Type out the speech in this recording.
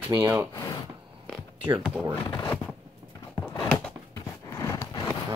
Me out. Dear Lord.